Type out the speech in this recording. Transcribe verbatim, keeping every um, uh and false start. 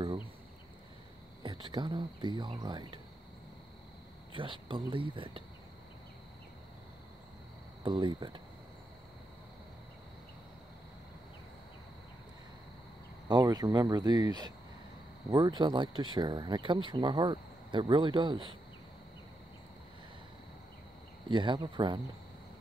It's gonna be all right. Just believe it. Believe it. Always remember these words I like to share, and it comes from my heart. It really does. You have a friend.